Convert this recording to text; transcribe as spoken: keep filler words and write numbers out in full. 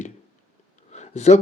За.